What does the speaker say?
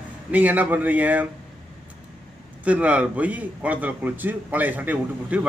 நீங்கள் என்ன பண்ணுறீங்க? திருநாள் போய் குளத்துல குளிச்சு பழைய சட்டையை விட்டுப்புட்டு.